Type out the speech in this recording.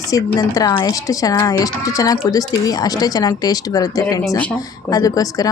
ಕುದಿಸಿದ ನಂತರ ಎಷ್ಟು ಚೆನ್ನಾಗಿ ಕುದಿಸ್ತೀವಿ ಅಷ್ಟೇ ಚೆನ್ನಾಗಿ ಟೇಸ್ಟ್ ಬರುತ್ತೆ ಫ್ರೆಂಡ್ಸ್. ಅದಕ್ಕೋಸ್ಕರ.